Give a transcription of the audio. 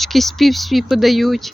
Спів свій подають.